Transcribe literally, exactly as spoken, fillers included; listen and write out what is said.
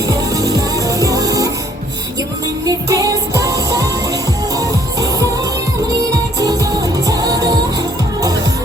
You make me feel special. 세상이 아무리 날 주저앉혀도.